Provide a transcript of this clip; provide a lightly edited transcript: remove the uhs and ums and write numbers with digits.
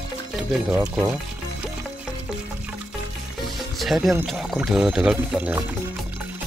두 병 더 갖고 세 병 조금 더 들어갈 것 같네요.